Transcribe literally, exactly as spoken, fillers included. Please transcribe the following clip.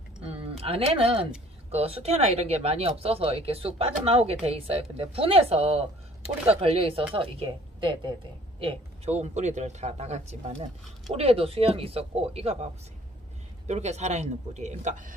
음, 안에는 그 수태나 이런 게 많이 없어서 이렇게 쑥 빠져나오게 돼 있어요. 근데 분해서 뿌리가 걸려 있어서 이게 네네네 예, 좋은 뿌리들 다 나갔지만은 뿌리에도 수형이 있었고, 이거 봐보세요. 이렇게 살아있는 뿌리예요. 그러니까.